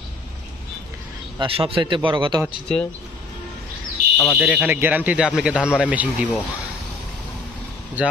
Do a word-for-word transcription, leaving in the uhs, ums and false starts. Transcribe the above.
আর সবচাইতে বড় কথা হচ্ছে যে আমাদের এখানে গ্যারান্টি দিয়ে আপনাকে ধান মারাই মেশিন দিব। যা।